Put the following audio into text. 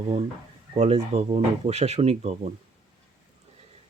ভবন, কলেজ ভবন ও প্রশাসনিক ভবন।